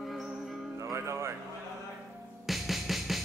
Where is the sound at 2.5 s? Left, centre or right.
Centre.